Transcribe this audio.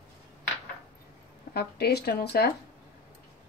आप टेस्ट अनुसार।